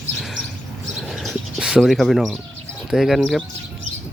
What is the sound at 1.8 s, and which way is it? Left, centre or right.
Speech, centre.